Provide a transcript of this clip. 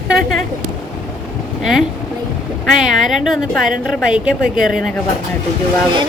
ആരാണ്ട് വന്നപ്പോ ആരണ്ടര ബൈക്കേ പോയി കയറിയെന്നൊക്കെ പറഞ്ഞു കേട്ടു ജുവാവ്.